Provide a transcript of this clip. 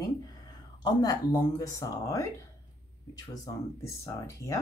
On that longer side, which was on this side here,